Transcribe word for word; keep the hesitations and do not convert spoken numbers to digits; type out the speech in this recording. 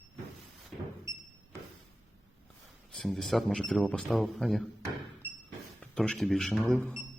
сімдесят, може, криво поставив, а ні. Тут трошки більше налив.